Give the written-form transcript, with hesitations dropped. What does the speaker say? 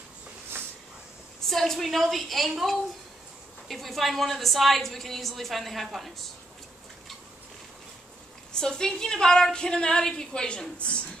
Since we know the angle, if we find one of the sides, we can easily find the hypotenuse. So thinking about our kinematic equations.